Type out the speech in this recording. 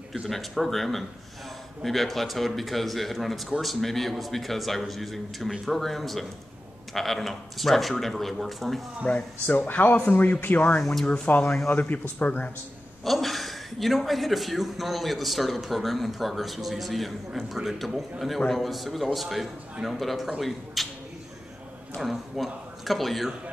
Do the next program, and maybe I plateaued because it had run its course, and maybe it was because I was using too many programs, and I don't know. The structure never really worked for me. Right. So how often were you PRing when you were following other people's programs? You know, I'd hit a few, normally at the start of a program when progress was easy and predictable, and it would always fade, you know, but I probably, I don't know, a couple a year.